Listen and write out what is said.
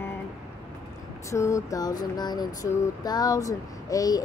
2009 and 2008.